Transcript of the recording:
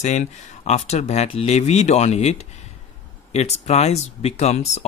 After VAT levied on it, its price becomes.